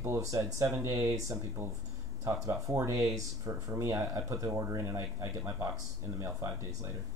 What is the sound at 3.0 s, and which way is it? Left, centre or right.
Speech, centre.